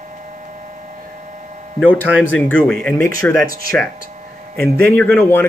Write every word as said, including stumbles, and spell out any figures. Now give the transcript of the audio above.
No times in G U I, and make sure that's checked. And then you're gonna wanna